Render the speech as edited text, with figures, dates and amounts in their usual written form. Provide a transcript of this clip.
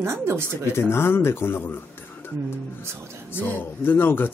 なんで押してくれた一体なんでこんなことになってるんだ。うん、そうだよね。そう。で、なおかつ、